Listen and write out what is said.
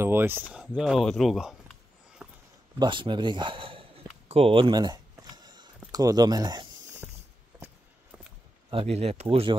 Zadovoljstvo. Za ovo drugo, baš me briga. Ko od mene, ko do mene. A vi lijepo uživajte.